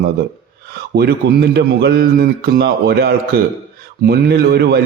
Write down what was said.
ഒരു കുന്നിന്റെ മുകളിൽ നിൽക്കുന്ന ഒരാൾക്ക് മുന്നിൽ ഒരു